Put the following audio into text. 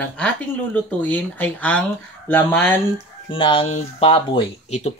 Ang ating lulutuin ay ang laman ng baboy. Ito.